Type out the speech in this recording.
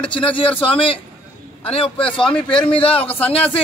చిన్నజీయర్ స్వామి అనే స్వామి పేరు మీద ఒక సన్యాసి.